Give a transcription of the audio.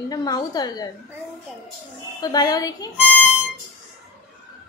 এটা mouth organ. তো বাজাও দেখি।